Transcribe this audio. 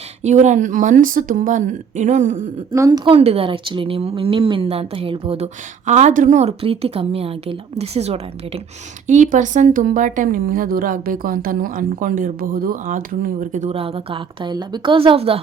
ಇವರ ಮನಸ್ಸು ತುಂಬ ಏನೋ ನೊಂದ್ಕೊಂಡಿದ್ದಾರೆ ಆ್ಯಕ್ಚುಲಿ ನಿಮ್ಮಿಂದ ಅಂತ ಹೇಳ್ಬೋದು. ಆದ್ರೂ ಅವ್ರ ಪ್ರೀತಿ ಕಮ್ಮಿ ಆಗಿಲ್ಲ. This is what I am getting. ಈ ಪರ್ಸನ್ ತುಂಬ ಟೈಮ್ ನಿಮ್ಮಿಂದ ದೂರ ಆಗಬೇಕು ಅಂತಲೂ ಅಂದ್ಕೊಂಡಿರಬಹುದು. ಆದ್ರೂ ಇವ್ರಿಗೆ ದೂರ ಆಗೋಕೆ ಆಗ್ತಾ ಇಲ್ಲ because of the.